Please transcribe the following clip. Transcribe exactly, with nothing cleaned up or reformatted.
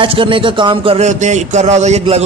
करने का काम कर रहे होते हैं, कर रहा होता है ये।